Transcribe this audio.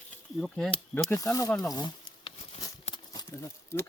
이렇게 몇 개 잘라 가려고. 그래서 이렇게.